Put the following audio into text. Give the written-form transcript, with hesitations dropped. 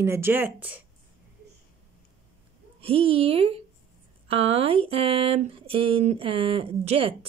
In a jet. Here I am in a jet.